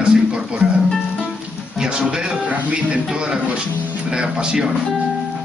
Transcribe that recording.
Se incorporaron y a sus dedos transmiten toda la pasión.